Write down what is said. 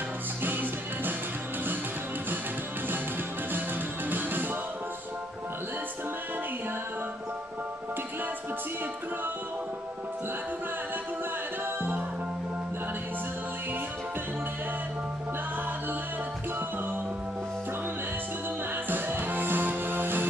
These days it comes, it comes, it comes, it comes, it comes and goes. A list of many, think less but see it grow. Like a ride, oh. Not easily offended, not hard to let it go. From a mess to the masses.